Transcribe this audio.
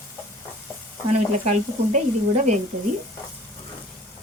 మనం ఇట్లా కలుపుకుంటే ఇది కూడా వేగుతుంది.